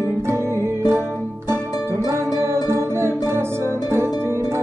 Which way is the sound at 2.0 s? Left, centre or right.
Right.